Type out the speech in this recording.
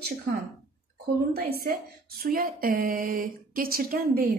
Çıkan kolunda ise suya geçirgen değil.